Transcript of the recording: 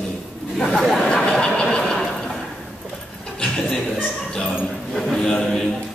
I think that's dumb. You know what I mean?